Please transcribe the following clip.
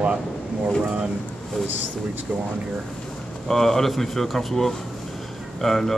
A lot more run as the weeks go on here. I definitely feel comfortable, and.